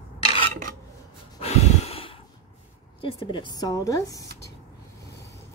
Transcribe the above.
Just a bit of sawdust.